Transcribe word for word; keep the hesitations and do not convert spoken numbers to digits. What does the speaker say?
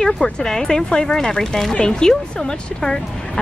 Airport today. Same flavor and everything. Thank you so much to Tarte.